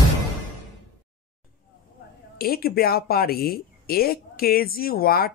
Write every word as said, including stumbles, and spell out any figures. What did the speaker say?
एक व्यापारी एक केजी वाट।